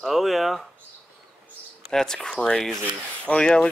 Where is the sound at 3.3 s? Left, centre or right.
Left.